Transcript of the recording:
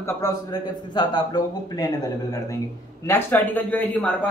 कपड़ा उसी तरह के इसके साथ आप लोगों को प्लेन अवेलेबल कर देंगे। नेक्स्ट आर्टिकल जो है जी हमारे पास।